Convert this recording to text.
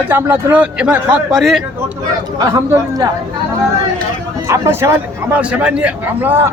আমরা যেন এবার খাওয়াতে পারি, আলহামদুলিল্লাহ। আপনার সেবা, আমার সেবা নিয়ে আমরা।